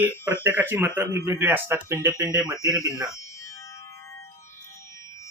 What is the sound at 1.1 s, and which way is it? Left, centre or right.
Speech, right.